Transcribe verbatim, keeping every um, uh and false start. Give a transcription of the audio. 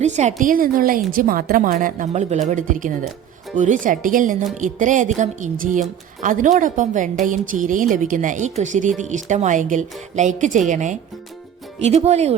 ഒരു ചട്ടിയിൽ നിന്നുള്ള ഇഞ്ചി മാത്രമാണ് നമ്മൾ വിളവെടുത്തിരിക്കുന്നത്. ഒരു ചട്ടിയിൽ നിന്നും ഇത്രയധികം ഇഞ്ചിയും അതിനോടൊപ്പം വെണ്ടയും ചീരയും ലഭിക്കുന്ന ഈ കൃഷിരീതി ഇഷ്ടമായെങ്കിൽ ലൈക്ക് ചെയ്യണേ. ഇതുപോലെ.